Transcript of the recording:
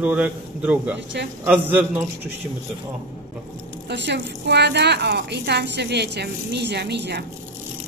Rurek druga. Widzicie? A z zewnątrz czyścimy tym. O. To się wkłada, o, i tam się, wiecie, mizia, mizia.